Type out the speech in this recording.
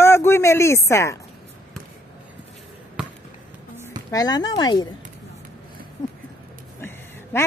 Jogo e Melissa. Vai lá não, Maíra? Vai.